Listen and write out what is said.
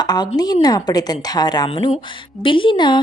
ಆಜ್ಞೆಯನ್ನ ಪಡೆದಂತಹ ರಾಮನು ಬಿಲ್ಲಿನ